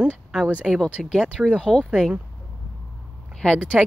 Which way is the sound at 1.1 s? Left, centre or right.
Centre.